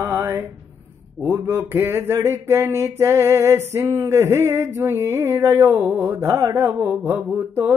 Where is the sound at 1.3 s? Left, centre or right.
Right.